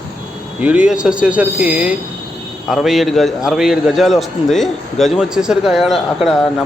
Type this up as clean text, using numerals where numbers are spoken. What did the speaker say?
UDS వచ్చేసరికి 67 గజాలు వస్తుంది. గజం వచ్చేసరికి అక్కడ.